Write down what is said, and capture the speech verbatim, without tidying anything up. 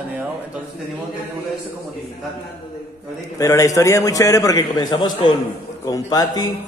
Entonces tenemos, tenemos esto como digital. Pero la historia es muy chévere porque comenzamos con, con Patti.